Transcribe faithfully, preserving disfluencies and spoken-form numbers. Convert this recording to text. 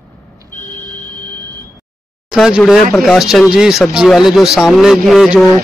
साथ जुड़े हैं प्रकाश चंद जी सब्जी वाले, जो सामने में जो।